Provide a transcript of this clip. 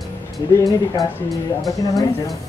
Jadi ini dikasih apa sih namanya?